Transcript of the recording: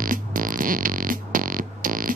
(no speech)